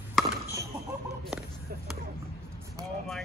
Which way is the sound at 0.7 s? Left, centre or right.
Centre.